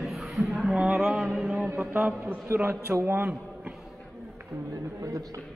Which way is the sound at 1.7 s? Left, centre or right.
Right.